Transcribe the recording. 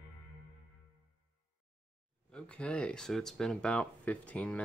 Okay, so it's been about 15 minutes.